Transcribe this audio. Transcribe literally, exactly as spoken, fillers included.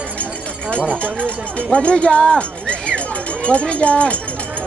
Ahora. ¡Cuadrilla! ¡Cuadrilla!